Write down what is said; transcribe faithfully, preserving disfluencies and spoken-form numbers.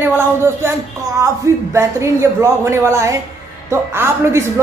वाला हूँ दोस्तों, एंड काफी बेहतरीन ये व्लॉग होने वाला है। तो आप लोग इस।